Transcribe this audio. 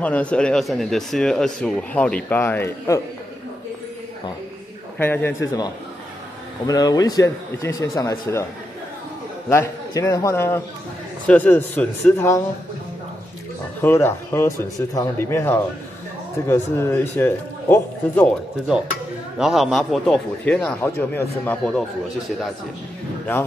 话呢是2023年的4月25号，礼拜二。好，看一下今天吃什么。我们的文贤已经先上来吃了。来，今天的话呢，吃的是笋丝汤，啊，喝笋丝汤，里面还有这个是一些哦，这肉哎，这肉，然后还有麻婆豆腐。天哪，好久没有吃麻婆豆腐了，谢谢大姐。然后。